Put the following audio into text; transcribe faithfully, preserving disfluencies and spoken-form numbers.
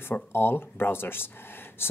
For all browsers.